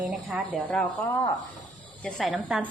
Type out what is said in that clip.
นี้นะคะ เดี๋ยวเราก็ จะใส่น้ำตาล